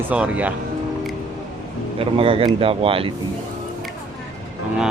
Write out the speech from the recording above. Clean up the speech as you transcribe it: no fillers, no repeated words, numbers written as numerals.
Divisoria. Pero magaganda quality. Mga